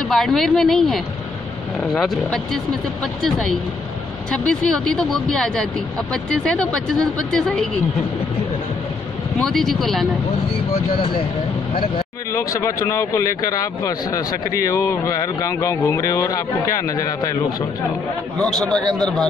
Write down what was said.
बाड़मेर में नहीं है। 25 में से 25 आएगी, 26 भी होती तो वो भी आ जाती। अब 25 है तो 25 में से 25 आएगी। मोदी जी को लाना है। मोदी जी बहुत ज़्यादा लहर है हर घर। लोकसभा चुनाव को लेकर आप सक्रिय हो, हर गांव-गांव घूम रहे हो और आपको क्या नजर आता है लोकसभा चुनाव? लोकसभा के अंदर?